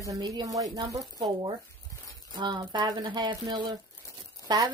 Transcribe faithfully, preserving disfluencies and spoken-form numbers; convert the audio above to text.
A medium weight number four, uh, five and a half miller, five.